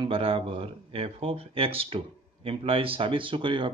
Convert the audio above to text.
બરાબર f of x two implies સાબિત શું કર્યું?